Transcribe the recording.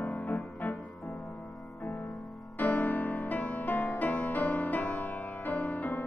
(no speech)